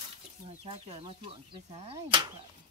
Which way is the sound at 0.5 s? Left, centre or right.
Centre.